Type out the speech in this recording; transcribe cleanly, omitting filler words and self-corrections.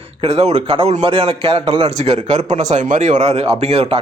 கிட்டத்தட்ட ஒரு கடவுள் மாதிரியான கேரக்டர்லாம் நடிச்சிருக்காரு. கருப்பண்ணசாமி மாதிரி வராரு அப்படிங்கிற ஒரு.